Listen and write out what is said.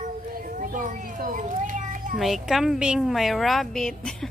May kambing, may rabbit.